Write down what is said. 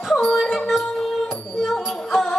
ทรนงลงเอ